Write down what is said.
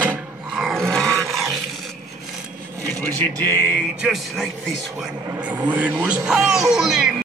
It was a day just like this one. The wind was howling.